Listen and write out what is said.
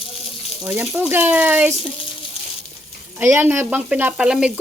O, yan po guys. Ayan, habang pinapalamig.